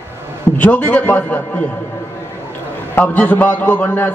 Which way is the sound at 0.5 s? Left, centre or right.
Left.